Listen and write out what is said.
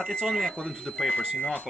It's only according to the papers, you know.